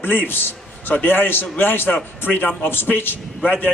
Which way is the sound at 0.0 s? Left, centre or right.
Left.